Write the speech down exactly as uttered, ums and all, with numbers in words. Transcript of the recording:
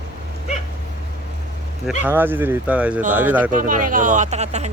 이제 강아지들이 있다가 이제 난리 날 겁니다. 어, 까만 애가 왔다 갔다 하니까.